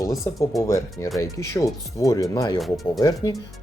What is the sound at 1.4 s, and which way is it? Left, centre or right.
Speech, centre.